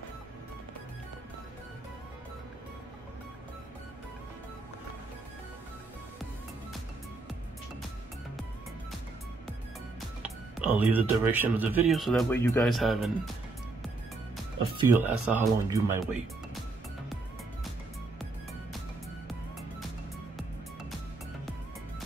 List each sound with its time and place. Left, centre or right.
9.9 s speech: centre
14.9 s speech: centre